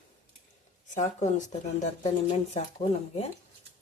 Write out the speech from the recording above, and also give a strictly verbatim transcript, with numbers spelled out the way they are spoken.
ಸಾಕು ಅನ್ನಿಸ್ತದೆ, ಒಂದು ಅರ್ಧ ನಿಂಬೆಹಣ್ಣು ಸಾಕು ನಮಗೆ.